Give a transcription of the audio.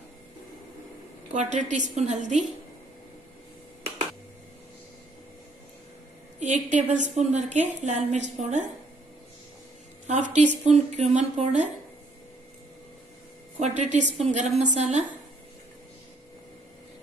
Quarter teaspoon हल्दी, 1 tablespoon भर के लाल मिर्च powder, half teaspoon cumin powder, quarter teaspoon गरम मसाला।